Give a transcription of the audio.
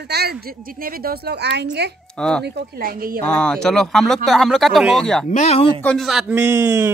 जितने भी दोस्त लोग आएंगे, हाँ। उन्हीं को खिलाएंगे ये वाला। हाँ, चलो, हम लोग का तो हो गया। मैं हूँ कंजूस आदमी।